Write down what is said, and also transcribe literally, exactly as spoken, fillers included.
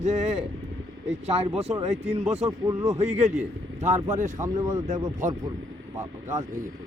যে এই চার বছর, এই তিন বছর পূর্ণ হয়ে গেলে তারপরে সামনে বছর দেখবো ভরপুর বা- গাছ ভেঙে পড়বে।